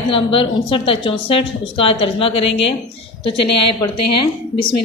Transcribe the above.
Number 59 तक 64 उसका तर्जमा करेंगे। तो चलिए आए पढ़ते हैं।